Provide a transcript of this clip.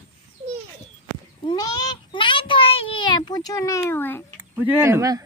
ନାଇଁ ତ ଇଏ ପୁଚୁ ନାଇଁ ହୁଏ। ପୁଚୁ ହେଲୁ?